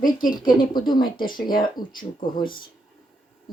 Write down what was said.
Ви тільки не подумайте, що я учу когось.